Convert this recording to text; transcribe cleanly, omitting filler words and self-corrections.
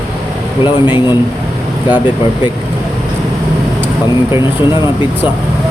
Wala may maingon. Grabe, perfect. Pang international mga pizza.